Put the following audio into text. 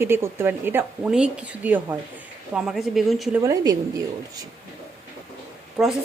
কেটে করতে পারেন। এটা অনেক কিছু দিয়ে হয়। তো আমার কাছে বেগুন ছিল বলে আমি বেগুন দিয়ে করছি। প্রসেস।